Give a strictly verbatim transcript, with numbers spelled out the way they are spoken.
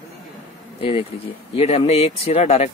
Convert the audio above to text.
ये देख लीजिए, ये हमने एक सिरा डायरेक्ट।